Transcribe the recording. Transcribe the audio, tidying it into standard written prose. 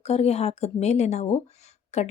ಕುಕ್ಕರ್ಗೆ ಹಾಕಿದ ಮೇಲೆ ನಾವು.